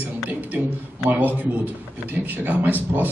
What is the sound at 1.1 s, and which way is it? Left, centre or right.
A man's voice, right.